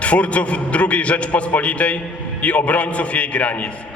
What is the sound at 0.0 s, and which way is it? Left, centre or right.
A man's voice, left.